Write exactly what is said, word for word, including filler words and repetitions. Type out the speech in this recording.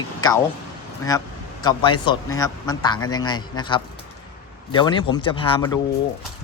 เก๋านะครับ กับไวสดนะครับ มันต่างกันยังไงนะครับ เดี๋ยววันนี้ผมจะพามาดู